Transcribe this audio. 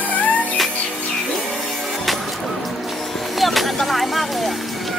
เนี่ยมันอันตรายมากเลยอ่ะ